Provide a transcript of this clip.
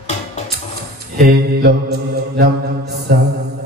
Hello, 5, 6.